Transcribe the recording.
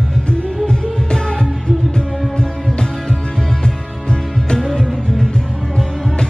Hidup kita berdua penuh.